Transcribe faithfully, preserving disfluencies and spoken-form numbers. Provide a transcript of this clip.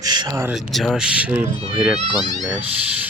Sharjah সেই ভৈরে corniche.